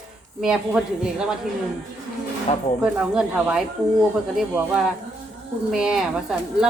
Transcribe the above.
แม่ผู้เพิ่นถือเลขรางวัลที่หนึ่ง ครับผม เพิ่นเอาเงินถวายปู่เพิ่นก็เลยบอกว่าคุณแม่ว่าซั่น